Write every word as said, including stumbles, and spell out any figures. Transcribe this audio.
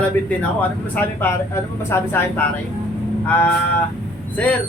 Kalabit din ako. Ano ba masabi pare? Ano ba masabi sa akin pare? Ah, sir,